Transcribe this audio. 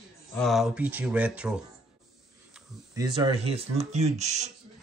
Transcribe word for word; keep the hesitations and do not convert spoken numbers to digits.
Uh, O P C Retro. These are his Luke Huge.